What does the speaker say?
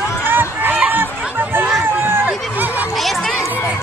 Ahí están.